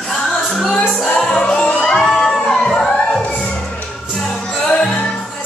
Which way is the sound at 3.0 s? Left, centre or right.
Left.